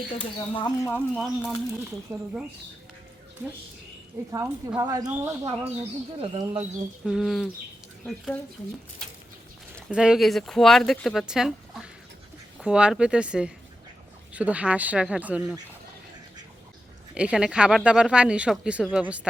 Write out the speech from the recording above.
মাম মাম মাম মাম করে দাও। এই খাউন কি ভালো দেওয়া লাগবো, আবার নতুন করে দেওয়া লাগবো। যাই হোক, এই যে খোয়ার দেখতে পাচ্ছেন, খোয়ার পেতেছে শুধু হাঁস রাখার জন্য। এখানে খাবার দাবার, পানি সব কিছুর ব্যবস্থা।